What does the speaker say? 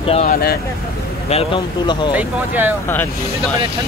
क्या हाल है? Welcome to Lahore. सही पहुंचे आए हो? हाँ जी।